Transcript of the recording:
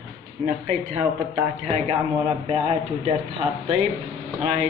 نقيتها وقطعتها كاع مربعات ودرتها طيب. راهي.